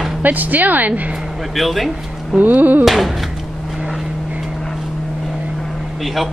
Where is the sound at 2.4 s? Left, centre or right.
Right.